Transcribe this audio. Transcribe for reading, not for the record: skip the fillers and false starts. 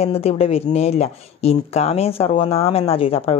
എന്നത് ഇവിടെ വരുന്നേ ഇല്ല. ഇൻകാമേ സർവനാം എന്നാ ചോദിച്ചത്. അപ്പോൾ.